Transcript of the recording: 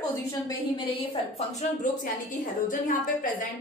Position पे ही मेरे ये फंक्शनल ग्रुप्स यानी कि हेलोजन यहाँ पे प्रेजेंट।